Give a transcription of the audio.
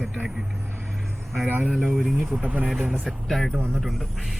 സെറ്റാക്കിയിട്ട് രാവിലെ നല്ല ഒരുങ്ങി കുട്ടപ്പനായിട്ട് നല്ല സെറ്റായിട്ട് വന്നിട്ടുണ്ട്.